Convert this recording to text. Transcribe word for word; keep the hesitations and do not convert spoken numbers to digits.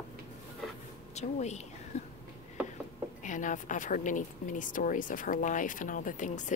Joy. And I've, I've heard many, many stories of her life and all the things that